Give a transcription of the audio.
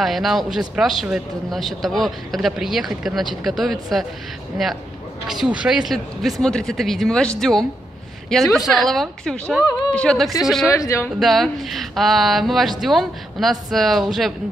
И она уже спрашивает насчет того, когда приехать, когда начать готовиться. Ксюша, если вы смотрите это видео, мы вас ждем. Я Ксюша? Написала вам, Ксюша. Еще одна Ксюша. Мы вас ждем. Да. Мы вас ждем. У нас уже